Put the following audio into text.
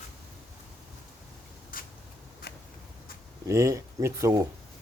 นี้มิตซู